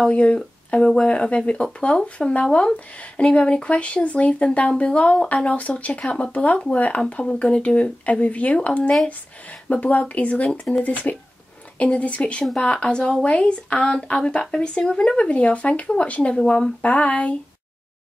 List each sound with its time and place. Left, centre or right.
0.1 s speech: left
10.5 s speech: centre
15.2 s speech: left
16.8 s speech: left